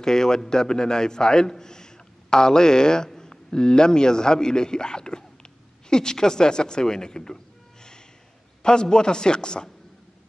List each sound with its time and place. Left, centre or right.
0.0 s a man's voice: centre
8.6 s a woman's voice: left